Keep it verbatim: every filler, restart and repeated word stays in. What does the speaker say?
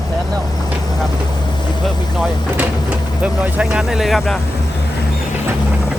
แสนแล้วนะครับนี่เพิ่มอีกหน่อย เพิ่มหน่อยใช้งานได้เลยครับนะ